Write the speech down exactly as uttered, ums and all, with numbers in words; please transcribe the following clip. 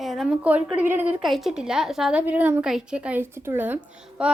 നമ്മൾ കോഴിക്കോട് ബിരിയാണി ഇതുവരെ കഴിച്ചിട്ടില്ല. സാധാ ബിരിയാണി നമ്മൾ കഴിച്ച് കഴിച്ചിട്ടുള്ളത്. അപ്പോൾ.